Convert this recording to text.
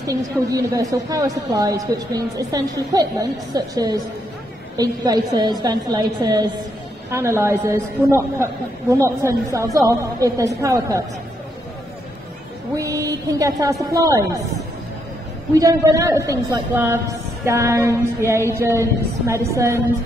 Things called universal power supplies, which means essential equipment such as incubators, ventilators, analysers will not turn themselves off if there's a power cut. We can get our supplies. We don't run out of things like gloves, gowns, reagents, medicines.